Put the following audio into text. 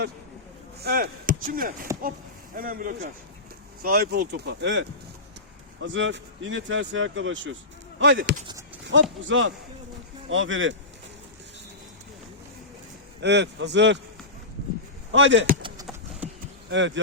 Evet. Şimdi hop hemen bloka. Sahip ol topa. Evet. Hazır. Yine ters ayakla başlıyoruz. Haydi. Hop uzan. Aferin. Evet hazır. Haydi. Evet.